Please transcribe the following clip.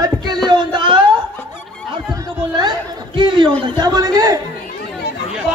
के लिए औंधा, आप सभी को बोलना है के लिए औंधा। क्या बोलेंगे?